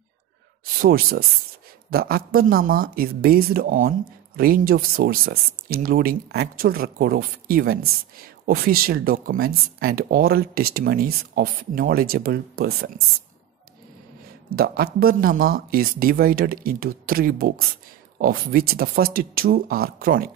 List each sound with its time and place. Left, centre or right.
0.8 s speech: right
14.5 s speech: right